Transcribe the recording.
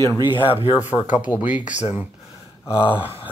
In rehab here for a couple of weeks, and